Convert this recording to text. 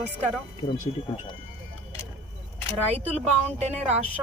నమస్కారం. రైతులు బాగుంటేనే రాష్ట్రం.